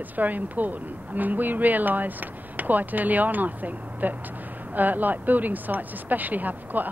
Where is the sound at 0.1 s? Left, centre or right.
Right.